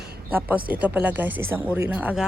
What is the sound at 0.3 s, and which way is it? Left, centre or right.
Speech, centre.